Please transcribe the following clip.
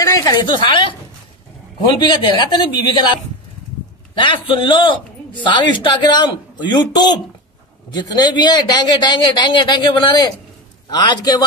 नहीं करी तू साले खून पी के दे रहा तेरी बीवी के साथ। सुन लो सारी इंस्टाग्राम यूट्यूब जितने भी हैं डेंगे डेंगे डेंगे डेंगे बना रहे आज के बाद।